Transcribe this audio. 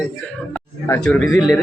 ಚೂರು ಬಿಸಿ ಇಲ್ಲೇರು.